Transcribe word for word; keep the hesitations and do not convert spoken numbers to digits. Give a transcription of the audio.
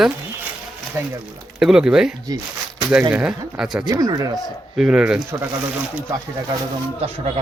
জাঙ্গাগুলো। এগুলো কি ভাই? জি। জাঙ্গা, হ্যাঁ, আচ্ছা আচ্ছা। বিভিন্ন রেটের আছে। বিভিন্ন রেটের। তিনশো টাকা ডজন, তিনশো আশি টাকা ডজন, চারশো টাকা।